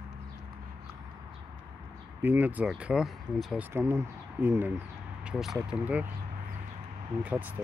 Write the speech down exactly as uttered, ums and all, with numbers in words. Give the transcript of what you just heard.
Ինը ձագ, հա, ոնց հասկանում եմ, ինն են, չորս հատ այնտեղ, հինգ հատ ստեղ։